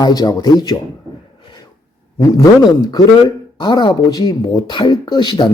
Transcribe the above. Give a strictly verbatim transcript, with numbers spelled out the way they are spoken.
라고 돼 있죠. 너는 그를 알아보지 못할 것이다.